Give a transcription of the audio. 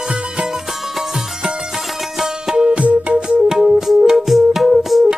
(no speech)